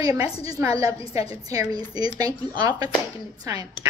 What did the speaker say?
Your messages, my lovely Sagittariuses. Thank you all for taking the time